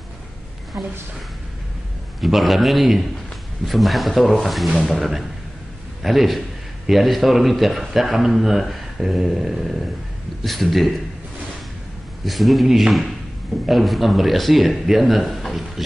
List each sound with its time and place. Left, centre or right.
0.7 s a woman's voice: right
2.1 s speech: centre
12.3 s speech: centre